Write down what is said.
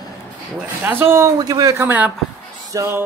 Well, that's all we give you coming up. So.